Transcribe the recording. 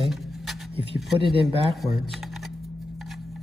If you put it in backwards,